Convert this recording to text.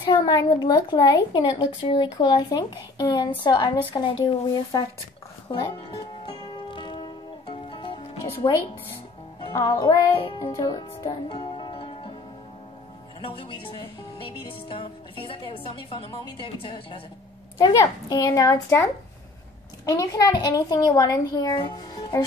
How mine would look like, and it looks really cool, I think. And so I'm just gonna do ReFX clip. Just wait all the way until it's done. There we go. And now it's done. And you can add anything you want in here. There's